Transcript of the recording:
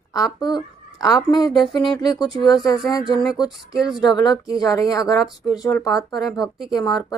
आप में डेफिनेटली कुछ व्यूअर्स ऐसे हैं जिनमें कुछ स्किल्स डेवलप की जा रही है। अगर आप स्पिरिचुअल पाथ पर हैं, भक्ति के मार्ग पर।